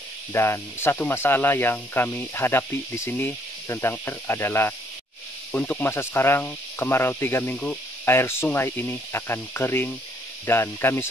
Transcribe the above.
Dan satu masalah yang kami hadapi di sini tentang air adalah untuk masa sekarang, kemarau 3 minggu, air sungai ini akan kering dan kami